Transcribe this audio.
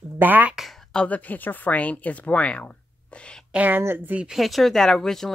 Back of the picture frame is brown. And the picture that I originally